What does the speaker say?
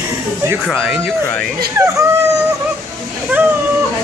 You crying? You crying?